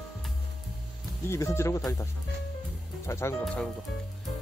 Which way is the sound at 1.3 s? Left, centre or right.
Centre.